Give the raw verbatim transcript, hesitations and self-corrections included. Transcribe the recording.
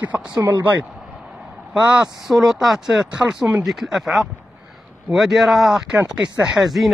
كيفقسوا من البيض، فالسلطات تخلصوا من ديك الافعى. وهذه راه كانت قصة حزينة.